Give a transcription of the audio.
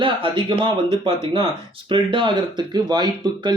அதிகமாக வந்து பார்த்தீங்கன்னா ஸ்ப்ரெட் ஆகிறதுக்கு வாய்ப்புகள்.